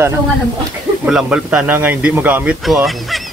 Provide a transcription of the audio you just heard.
Malambal pa tana nga hindi magamit ko, ah.